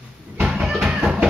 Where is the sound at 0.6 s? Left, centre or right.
Centre.